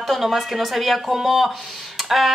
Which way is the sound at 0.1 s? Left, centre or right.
Centre.